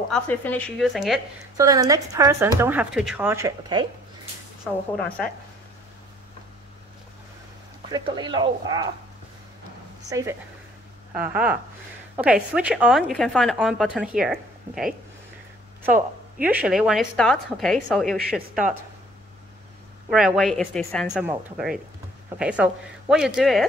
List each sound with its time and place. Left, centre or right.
0.1 s a woman's voice: centre
1.6 s a woman's voice: centre
7.9 s speech: centre
10.0 s a woman's voice: centre
16.3 s a woman's voice: centre
20.1 s a woman's voice: centre